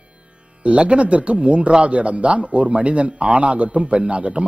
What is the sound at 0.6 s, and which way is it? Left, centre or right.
A man's voice, right.